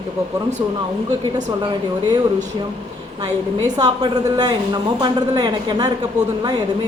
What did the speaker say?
போக போகிறோம். ஸோ நான் உங்ககிட்ட சொல்ல வேண்டிய ஒரே ஒரு விஷயம், நான் எதுவுமே சாப்பிட்றதில்ல, என்னமோ பண்ணுறதில்ல, எனக்கு என்ன இருக்க போதுன்னெலாம் எதுவுமே.